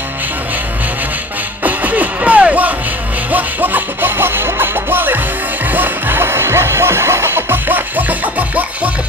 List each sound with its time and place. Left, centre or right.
1.6 s music: right